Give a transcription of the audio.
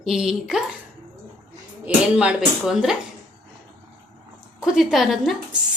ಈಗ ಏನು ಮಾಡಬೇಕು ಅಂದರೆ, ಕುದೀತಾ ಇರೋದನ್ನ.